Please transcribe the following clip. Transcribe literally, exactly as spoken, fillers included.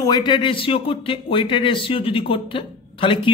Weighted ratio করতে, weighted ratio যদি করতে তাহলে কি?